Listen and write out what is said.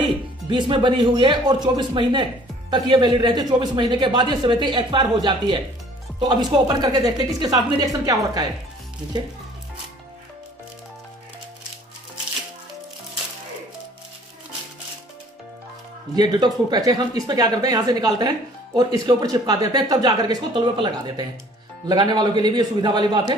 20 में बनी हुई है और 24 महीने तक ये वैलिड रहती है। 24 महीने के बाद ये सवेती एक्सपायर हो जाती है। तो अब इसको ओपन करके देखते हैं कि इसके साथ में रिएक्शन क्या हो रखा है। नीचे ये detox food patch है, हम इस पे क्या करते हैं, यहां से निकालते हैं और इसके ऊपर चिपका देते हैं, तब जाकर के इसको तलवे पर लगा देते हैं। लगाने वालों के लिए भी ये सुविधा वाली बात है।